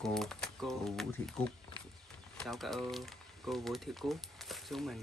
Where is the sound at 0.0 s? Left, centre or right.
Centre.